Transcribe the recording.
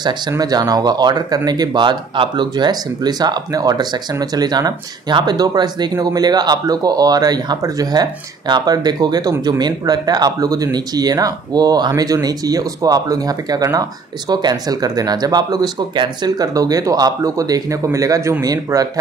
Section में जाना होगा। ऑर्डर करने के बाद आप लोग जो है सिंपली सा अपने ऑर्डर सेक्शन में चले जाना। यहाँ पे दो प्रोडक्ट्स देखने को मिलेगा आप लोग को, और यहाँ पर जो है यहाँ पर देखोगे तो जो मेन प्रोडक्ट है आप लोगों को जो नहीं चाहिए ना, वो हमें जो नहीं चाहिए उसको आप लोग यहाँ पे क्या करना, इसको कैंसिल कर देना। जब आप लोग इसको कैंसिल कर दोगे तो आप लोग को देखने को मिलेगा जो मेन प्रोडक्ट है।